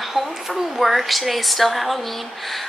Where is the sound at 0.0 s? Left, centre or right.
Centre.